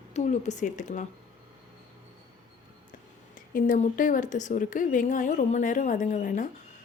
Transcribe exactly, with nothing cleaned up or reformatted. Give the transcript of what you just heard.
தூள் உப்பு சேர்த்துக்கலாம். இந்த முட்டை வறுத்த சோறுக்கு வெங்காயம் ரொம்ப நேரம் வதங்க வேணாம்.